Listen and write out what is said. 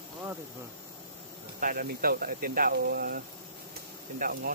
Quá tuyệt vời. Tại là mình tẩu tại tiền đạo ngon.